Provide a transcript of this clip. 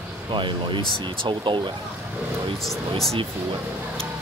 都係女士操刀嘅，女師傅嘅。